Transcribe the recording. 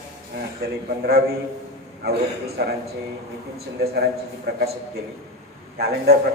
केली. 15वी आवृत्ती सरांची, नितीन शिंदे सरांची जी प्रकाशित केली, कॅलेंडर.